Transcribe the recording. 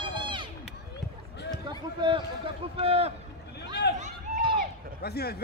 On va trop faire, on va trop faire. Vas-y.